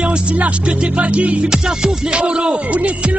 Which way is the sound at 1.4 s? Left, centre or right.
Centre.